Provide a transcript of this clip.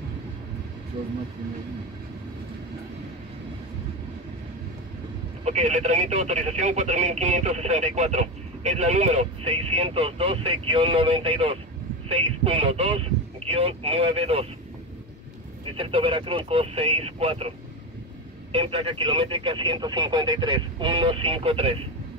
Ok, le transmito autorización 4564. Es la número 612-92. 612-92. Distrito Veracruz, 64. En placa kilométrica 153, 153.